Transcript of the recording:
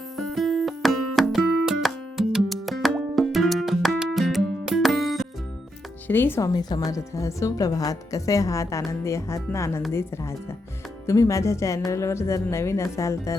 श्री स्वामी समर्थ. सुप्रभात. कसे आहात? आनंदी आहात ना? आनंदीच राहायचं. तुम्ही माझ्या चॅनलवर जर नवीन असाल तर